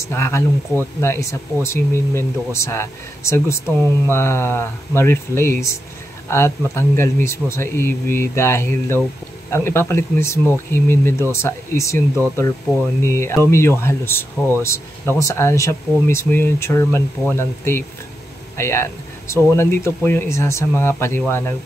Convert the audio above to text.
Nakakalungkot na isa po si Maine Mendoza sa gustong ma-replace at matanggal mismo sa EB dahil daw po ang ipapalit mismo kay Maine Mendoza is yung daughter po ni Romeo Jalosjos na kung saan siya po mismo yung chairman po ng tape. Ayan. So, nandito po yung isa sa mga paliwanag.